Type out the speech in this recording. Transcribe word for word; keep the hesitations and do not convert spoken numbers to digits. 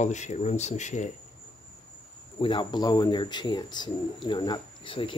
The shit, run some shit without blowing their chance, and, you know, not so they can't.